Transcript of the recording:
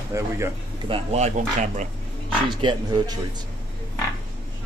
There we go. Look at that, live on camera. She's getting her treat.